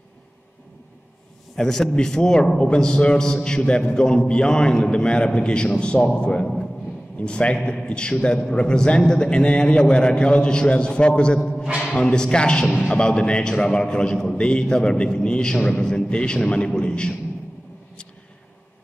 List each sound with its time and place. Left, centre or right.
1.6 s a man's voice: centre